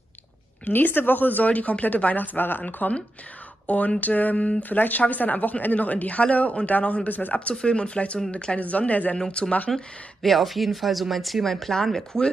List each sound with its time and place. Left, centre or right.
0.7 s speech: left
9.1 s speech: centre
10.2 s speech: centre